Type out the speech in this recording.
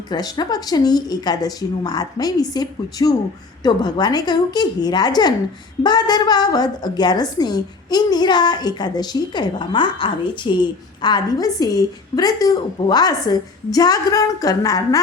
કૃષ્ણ પક્ષની એકાદશીનું મહાત્મય વિશે પૂછ્યું તો ભગવાને કહ્યું કે હે રાજન, ભાદરવા વદ અગિયારસને ઇન્દિરા એકાદશી કહેવામાં આવે છે. આ દિવસે વ્રત, ઉપવાસ, જાગરણ કરનારના.